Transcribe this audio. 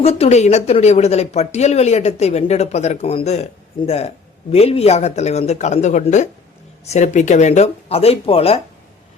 சமூகத்துடைய இனத்தினுடைய விடுதலை பட்டியல் வெளியேற்றத்தை வென்றெடுப்பதற்கும் வந்து இந்த வேள்வி யாகத்தில் வந்து கலந்து கொண்டு சிறப்பிக்க வேண்டும். அதை போல.